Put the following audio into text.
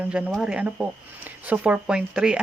January. Ano po? So, 4.3.